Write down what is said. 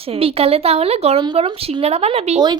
বিকালে তাহলে গরম গরম সিঙ্গারা বানাবি। ওই।